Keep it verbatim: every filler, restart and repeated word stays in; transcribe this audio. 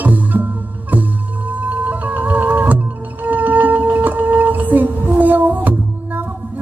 สิบนิ้วนับ